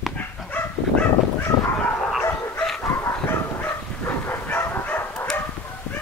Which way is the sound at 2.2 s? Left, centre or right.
Left.